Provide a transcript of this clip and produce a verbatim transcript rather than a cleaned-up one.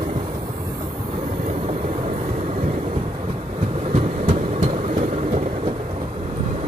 (no speech)